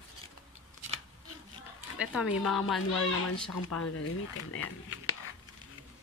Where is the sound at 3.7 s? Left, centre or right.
Left.